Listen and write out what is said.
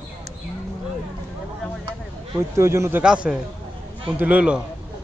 ওই তো ওই জন্য তো কাছে কোনটি লইল।